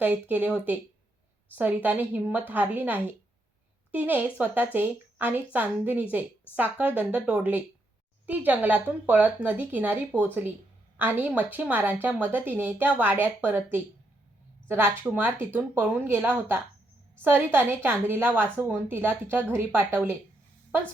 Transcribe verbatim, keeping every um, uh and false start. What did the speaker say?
कैद केले होते. सरिताने हिंमत हारली नाही. तिने स्वतःचे आणि चांदणीचे साखळदंड तोडले. ती जंगलातून पळत नदीकिनारी पोहोचली आणि मच्छीमारांच्या मदतीने त्या वाड्यात परतली. राजकुमार तिथून पळून गेला होता. सरिताने चांदणीला वाचवून तिला तिच्या घरी पाठवले. पण.